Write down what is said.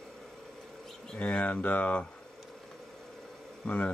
And I'm going to